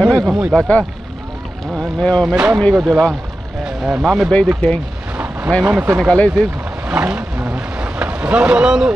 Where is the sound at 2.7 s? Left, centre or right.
Right.